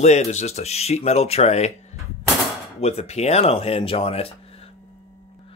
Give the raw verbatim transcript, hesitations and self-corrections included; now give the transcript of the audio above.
Lid is just a sheet metal tray with a piano hinge on it.